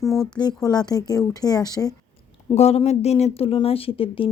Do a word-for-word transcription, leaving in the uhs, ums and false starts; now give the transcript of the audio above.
Smoothly খোলা থেকে উঠে আসে। গরমের দিনের তুলনায় শীতের দিন।